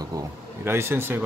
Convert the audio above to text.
이 라이센스에.